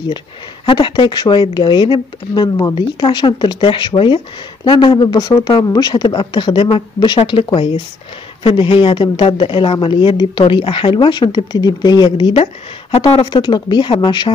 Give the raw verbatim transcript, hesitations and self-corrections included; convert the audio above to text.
هتحتاج شوية جوانب من ماضيك عشان ترتاح شوية، لأنها ببساطة مش هتبقى بتخدمك بشكل كويس. في النهاية هتمتد العمليات دي بطريقة حلوة عشان تبتدي بداية جديدة هتعرف تطلق بيها مشاعر.